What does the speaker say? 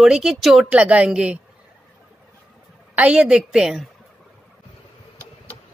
की चोट लगाएंगे। आइए देखते हैं।